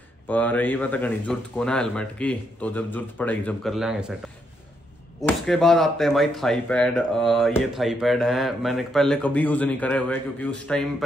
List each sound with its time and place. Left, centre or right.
0.3 s speech: centre
5.2 s speech: centre